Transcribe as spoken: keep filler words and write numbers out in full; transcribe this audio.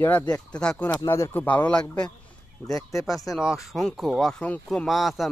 ভিডিওটা দেখতে থাকুন, আপনাদের খুব ভালো লাগবে। দেখতে পাচ্ছেন অসংখ্য অসংখ্য মাছ আর।